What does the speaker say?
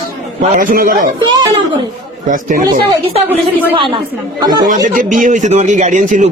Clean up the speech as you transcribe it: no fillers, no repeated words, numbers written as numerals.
পড়াশোনা করো? ক্লাস 10। পুলিশে কিছু হয় না। তোমাদের যে বিয়ে হয়েছে, তোমার কি গার্ডিয়ান ছিল?